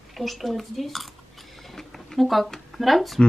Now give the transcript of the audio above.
То, что вот здесь. Ну как, нравится?